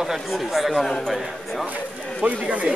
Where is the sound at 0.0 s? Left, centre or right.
Centre.